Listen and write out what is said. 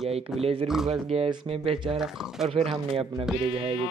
एक विलेजर भी फंस गया इसमें बेचारा। और फिर हमने अपना विलेज है जो।